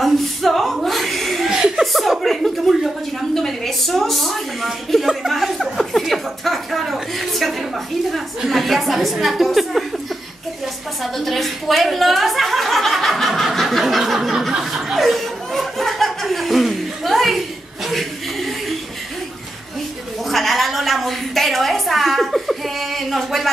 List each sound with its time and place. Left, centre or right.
0.0 s chuckle: centre
1.5 s chuckle: centre
1.9 s chuckle: centre
3.3 s a sound: centre
4.9 s chuckle: centre
11.0 s chuckle: centre
20.2 s a sound: centre